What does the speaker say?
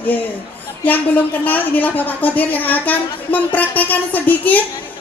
Yang belum kenal, inilah Bapak Kodir yang akan mempraktekkan sedikit.